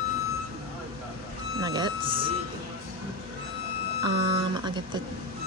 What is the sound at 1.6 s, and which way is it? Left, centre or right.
Speech, centre.